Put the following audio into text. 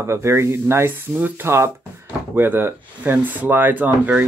A very nice smooth top where the fin slides on very